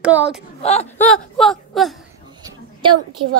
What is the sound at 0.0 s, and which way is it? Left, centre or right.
Speech, centre.